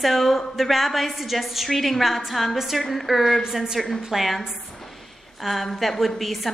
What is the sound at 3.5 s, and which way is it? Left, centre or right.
Speech, centre.